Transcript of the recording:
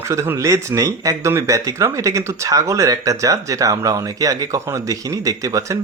দেখুন লেজ নেই, একদমই ব্যতিক্রম। এটা কিন্তু ছাগলের একটা জাত, যেটা আমরা অনেকে আগে কখনো দেখিনি। দেখতে পাচ্ছেন।